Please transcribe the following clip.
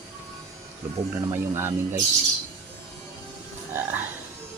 Lubog na naman yung amin, guys.